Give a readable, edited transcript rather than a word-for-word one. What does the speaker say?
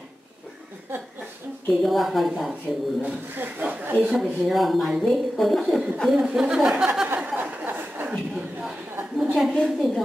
Que no va a faltar seguro. Eso que se llama Malbec, ¿conocen ustedes eso? Mucha gente no.